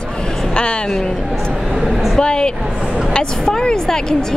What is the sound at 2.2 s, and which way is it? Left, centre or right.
A woman's voice, centre.